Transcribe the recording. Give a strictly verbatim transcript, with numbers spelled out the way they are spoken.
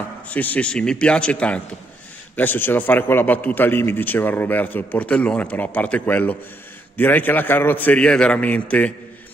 Sì, sì, sì, mi piace tanto. Adesso c'è da fare quella battuta lì, mi diceva Roberto il portellone, però a parte quello, direi che la carrozzeria è veramente